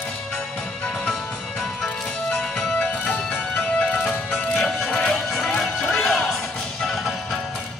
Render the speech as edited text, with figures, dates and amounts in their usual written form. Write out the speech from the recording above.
よっそれよそれよそれよ。